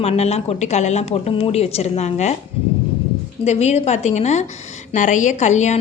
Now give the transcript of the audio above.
மண்ணெல்லாம் கொட்டி கல்லெல்லாம் போட்டு மூடி வச்சுருந்தாங்க. இந்த வீடு பார்த்திங்கன்னா நிறைய கல்யாணம்.